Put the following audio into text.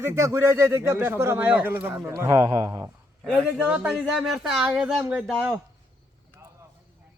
দিক দিয়ে ঘুরে যাই, দিক দিয়ে ব্রেক করো মায়ো। হ্যাঁ হ্যাঁ হ্যাঁ। এই দিক দিয়ে তানি যায় মেরতা আগে যাম গাই দাও।